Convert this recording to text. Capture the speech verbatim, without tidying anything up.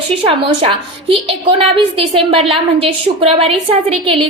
अमावस्या ही एकोणावीस डिसेंबरला म्हणजे शुक्रवारी साजरी केली.